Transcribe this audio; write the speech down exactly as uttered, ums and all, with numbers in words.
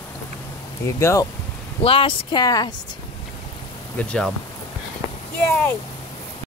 Here you go. Last cast. Good job. Yay!